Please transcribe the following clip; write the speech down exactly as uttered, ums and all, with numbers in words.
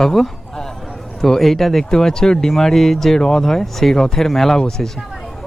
বাবু, তো এইটা দেখতে পাচ্ছ ডিমারি যে রথ হয় সেই রথের মেলা বসেছে।